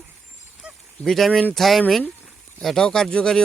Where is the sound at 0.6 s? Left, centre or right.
Centre.